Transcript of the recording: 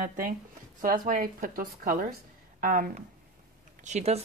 Of thing. So that's why I put those colors. She does.